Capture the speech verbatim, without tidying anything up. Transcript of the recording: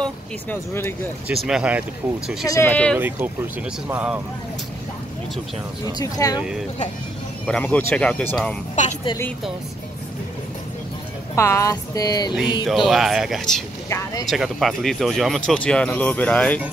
He smells really good. Just met her at the pool too. She seemed like a really cool person. This is my um YouTube channel. So. YouTube channel? Yeah, yeah. Okay. But I'm gonna go check out this um Pastelitos. Pastelitos. All right, I got you. Got it. Check out the pastelitos, yo. I'm gonna talk to y'all in a little bit, all right?